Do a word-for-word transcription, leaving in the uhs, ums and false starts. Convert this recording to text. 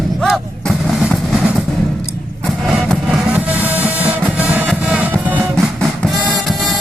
Up!